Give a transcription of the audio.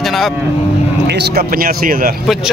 जनाब इसका 85,000।